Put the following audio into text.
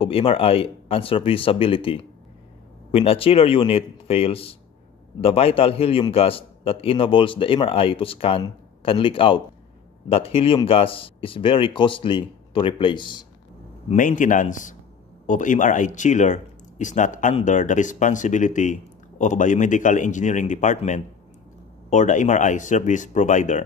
of MRI unserviceability. When a chiller unit fails, the vital helium gas that enables the MRI to scan can leak out. That helium gas is very costly to replace. Maintenance of MRI chiller is not under the responsibility of Biomedical Engineering Department or the MRI service provider.